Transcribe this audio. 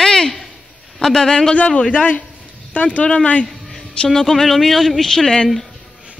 Vabbè, vengo da voi, dai. Tanto oramai sono come l'omino Michelin.